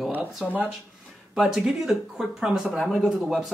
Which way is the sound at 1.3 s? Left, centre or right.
Centre.